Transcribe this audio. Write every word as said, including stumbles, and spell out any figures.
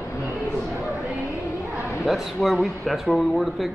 That's where we that's where we were to pick.